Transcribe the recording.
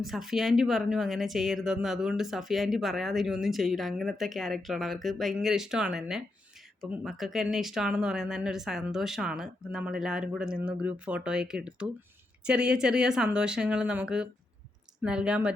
Safiya anti പറഞ്ഞു അങ്ങനെ ചെയ്യരുതെന്ന്, അതുകൊണ്ട് സഫിയ ആൻറ്റി പറയാതെ ഇനി ഒന്നും ചെയ്യില്ല. അങ്ങനത്തെ ക്യാരക്ടറാണ്. അവർക്ക് ഭയങ്കര ഇഷ്ടമാണ് എന്നെ. അപ്പം മക്കൾക്ക് എന്നെ ഇഷ്ടമാണെന്ന് പറയുന്നത് തന്നെ ഒരു സന്തോഷമാണ്. അപ്പം നമ്മളെല്ലാവരും കൂടെ നിന്ന് ഗ്രൂപ്പ് ഫോട്ടോയൊക്കെ എടുത്തു. ചെറിയ ചെറിയ സന്തോഷങ്ങൾ നമുക്ക് നൽകാൻ പറ്റും.